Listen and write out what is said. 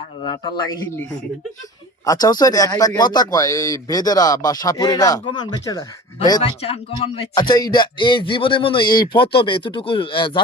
রাটা লাগিয়ে লিখছে। আচ্ছা হোসেন, একটা কথা কয় এই বেদেরা বা সাপুরেরা। কমান বাচ্চাটা। বাচ্চা আনকমন বাচ্চা। আচ্ছা, এইটা এই জীবনে মনে হয় এই প্রথম এতটুকু।